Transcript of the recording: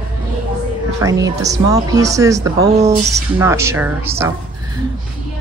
If I need the small pieces, the bowls, I'm not sure. So.